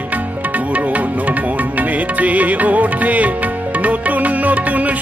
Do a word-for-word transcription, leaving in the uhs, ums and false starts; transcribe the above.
পুরনো মন নেচে ওঠে নতুন নতুন।